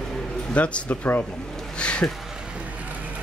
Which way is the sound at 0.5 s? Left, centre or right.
Left.